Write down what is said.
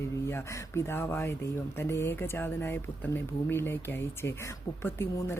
പിതാവായ ദൈവം തന്റെ ഏകജാതനായ പുത്രനെ ഭൂമിയിലേക്ക് അയച്ച് 33.5.